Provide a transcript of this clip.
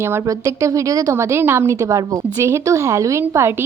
আমার প্রত্যেকটা ভিডিওতে তোমাদের নাম নিতে পারবো। যেহেতু হ্যালোউইন পার্টি,